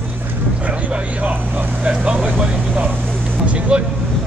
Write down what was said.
101号啊，哎，农委会官员就到了，请问。